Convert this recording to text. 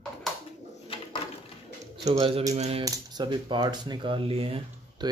So guys अभी मैंने सभी पार्ट्स निकाल लिए हैं। तो।